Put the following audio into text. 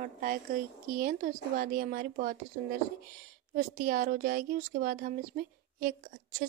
Knot tie किए हैं। तो इसके बाद ये हमारी बहुत ही सुंदर सी बस तैयार हो जाएगी। उसके बाद हम इसमें एक अच्छे।